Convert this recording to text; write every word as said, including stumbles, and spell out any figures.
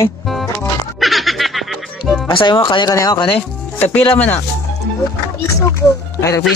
Asa mo kani kani ako kani? Tagpila man na. Piso go. Ay, tagpila.